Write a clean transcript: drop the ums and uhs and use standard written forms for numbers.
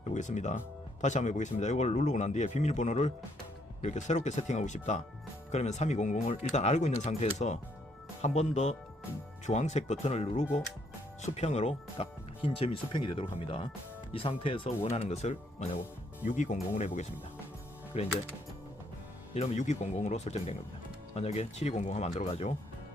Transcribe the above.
해보겠습니다. 다시 한번 해보겠습니다. 이걸 누르고 난 뒤에 비밀번호를 이렇게 새롭게 세팅하고 싶다. 그러면 3200을 일단 알고 있는 상태에서 한 번 더 주황색 버튼을 누르고 수평으로 딱 흰 점이 수평이 되도록 합니다. 이 상태에서 원하는 것을 만약 6200을 해보겠습니다. 그래 이제 이러면 6200으로 설정된 겁니다. 만약에 7200 하면 안 들어가죠.